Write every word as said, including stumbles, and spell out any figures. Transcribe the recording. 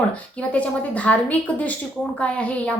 किंवा त्याच्यामध्ये धार्मिक दृष्टिकोन काय आहे या.